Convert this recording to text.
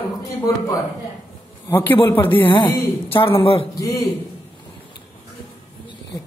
Hockey ball पर। Hockey ball पर दिए हैं। 4 नंबर। जी।